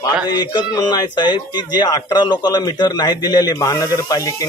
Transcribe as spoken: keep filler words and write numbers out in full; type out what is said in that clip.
माझं एकच म्हणणं आहे साहेब की जे अठरा लोकांना मीटर नाही दिलेले महानगरपालिकेने.